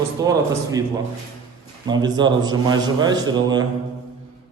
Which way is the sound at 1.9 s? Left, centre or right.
Centre.